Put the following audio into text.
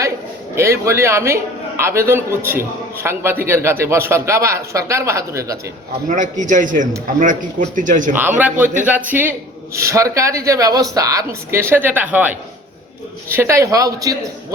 এই বলে আমি আবেদন করছি সাংবাদিকের কাছে বা সরকার বাহাদুরের কাছে। আপনারা কি চাইছেন? আপনারা কি করতে চাইছেন? আমরা করতে যাচ্ছি সরকারি যে ব্যবস্থা আর্মস কেসে যেটা হয় সেটাই হওয়া উচিত।